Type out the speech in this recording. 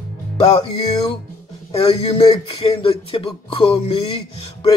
About you, and you making the typical me.